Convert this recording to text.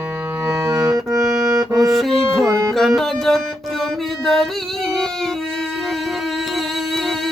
ও সেই ঘর কানা যার জমিদারি।